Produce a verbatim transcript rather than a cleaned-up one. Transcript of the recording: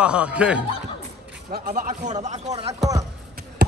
كاين. ضاع كورة، ضاع كورة، لعب كورة.